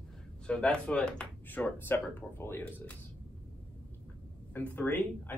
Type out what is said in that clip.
So that's what short separate portfolios is. And three, I